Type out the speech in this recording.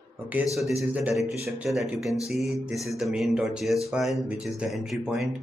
Okay, so this is the directory structure that you can see. This is the main.js file, which is the entry point.